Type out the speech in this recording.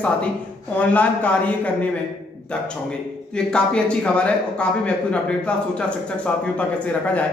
साथ ही ऑनलाइन कार्य करने में दक्ष होंगे। तो ये काफी अच्छी खबर है और काफी महत्वपूर्ण अपडेट था, सोचा शिक्षक साथियों तक इसे रखा जाए।